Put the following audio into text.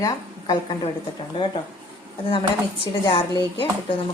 Gram കൽക്കണ്ടം എടുത്തിട്ടുണ്ട് കേട്ടോ. അത് നമ്മുടെ മിക്സിയുടെ ജാറിലേക്ക് ഇട്ട്.